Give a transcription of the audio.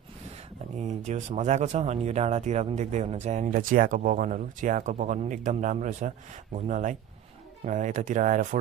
अनि जे होस् मजाको छ। अनि यो डाँडातिर पनि देख्दै हुनुहुन्छ यहाँनिर चियाको बगानहरू, चियाको बगान पनि एकदम राम्रो छ घुम्नलाई। यतातिर आएर फोटो।